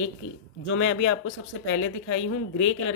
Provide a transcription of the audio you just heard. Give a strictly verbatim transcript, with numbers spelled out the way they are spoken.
एक जो मैं अभी आपको सबसे पहले दिखाई हूँ ग्रे कलर।